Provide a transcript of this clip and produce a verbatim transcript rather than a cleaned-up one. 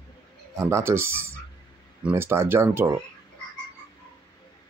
And that is Mister Gentle.